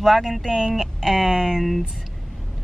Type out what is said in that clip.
Vlogging thing, and